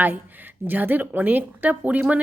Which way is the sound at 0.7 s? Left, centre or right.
Right.